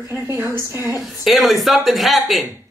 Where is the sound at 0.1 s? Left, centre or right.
Right.